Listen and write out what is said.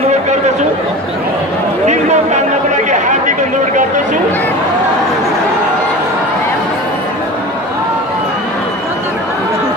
अनुरोध गर्दछु। दिङ्गो तान्नको लागि हार्दिक अनुरोध गर्दछु।